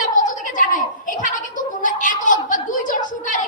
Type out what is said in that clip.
মঞ্চ থেকে জানাই, এখানে কিন্তু কোনো একক বা দুইজন শুটার।